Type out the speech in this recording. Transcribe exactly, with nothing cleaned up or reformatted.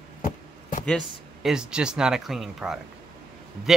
This is just not a cleaning product. This.